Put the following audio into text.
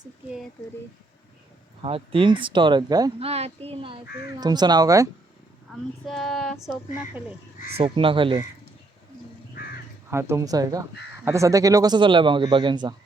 सुकी आहे तुरी. हा, तीन स्टॉर आहेत काय? हा, तीन आहे ते. तुमचं नाव काय? आमचं स्वप्न खले. स्वप्ना खले. हा तुमचा आहे का? आता सध्या किलो कसं चालला आहे बघ्यांचा?